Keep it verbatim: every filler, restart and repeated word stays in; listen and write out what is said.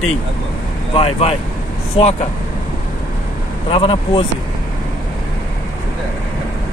Vai, vai. Foca. Trava na pose.